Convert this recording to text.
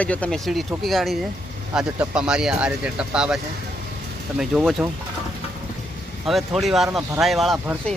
જો તમે સીડી ઠોકી કાઢી છે, આ જો ટપ્પા મારી, આ રીતે ટપ્પા આવે છે, તમે જોવો છો. હવે થોડી વારમાં ભરાઈવાળા ભરશે.